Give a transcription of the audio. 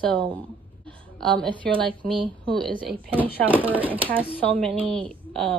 So if you're like me, who is a penny shopper and has so many